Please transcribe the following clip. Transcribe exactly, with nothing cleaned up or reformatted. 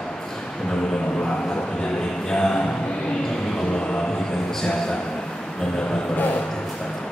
Mudah-mudahan Allah angkat penyakitnya, Allah berikan kesehatan dan dapat berangkat.